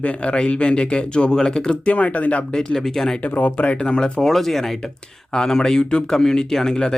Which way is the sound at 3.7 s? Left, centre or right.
Centre.